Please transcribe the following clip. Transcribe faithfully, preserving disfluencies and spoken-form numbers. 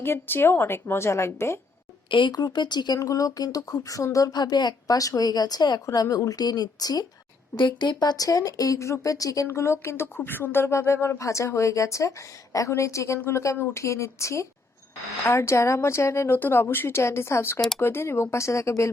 এর চেয়েও অনেক মজা লাগবে। এই গ্রুপের চিকেনগুলো কিন্তু খুব সুন্দরভাবে এক পাশ হয়ে গেছে। এখন আমি উল্টিয়ে নিচ্ছি। দেখতেই পাচ্ছেন, এই গ্রুপের চিকেনগুলো কিন্তু খুব সুন্দরভাবে আমার ভাজা হয়ে গেছে। এখন এই চিকেনগুলোকে আমি উঠিয়ে নিচ্ছি। আর যারা আমার চ্যানেলে নতুন, অবশ্যই চ্যানেলটি সাবস্ক্রাইব করে দিন এবং পাশে থাকা বেল।